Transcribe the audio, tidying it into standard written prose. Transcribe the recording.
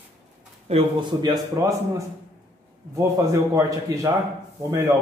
Eu vou subir as próximas. Vou fazer o corte aqui já, ou melhor,